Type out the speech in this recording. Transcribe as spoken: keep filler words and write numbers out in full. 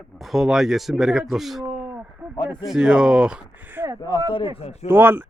Kolay gelsin, bereketli olsun. Yok, gübresi Yok. He, Ben aktarayım sen. Şöyle. Doğal.